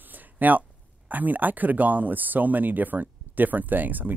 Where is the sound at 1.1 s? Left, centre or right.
Right.